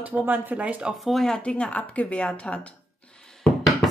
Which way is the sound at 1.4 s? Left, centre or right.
Centre.